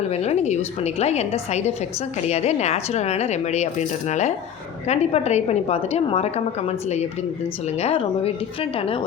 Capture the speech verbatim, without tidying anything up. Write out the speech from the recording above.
வேணாலும் நீங்கள் யூஸ் பண்ணிக்கலாம். எந்த சைடு எஃபெக்ட்ஸும் கிடையாது. நேச்சுரலான ரெமெடி அப்படின்றதுனால கண்டிப்பாக ட்ரை பண்ணி பார்த்துட்டு மறக்காமல் கமெண்ட்ஸில் எப்படி இருந்ததுன்னு சொல்லுங்கள். ரொம்பவே டிஃப்ரெண்ட்டான.